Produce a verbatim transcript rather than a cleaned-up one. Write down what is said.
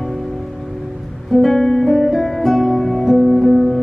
(no speech)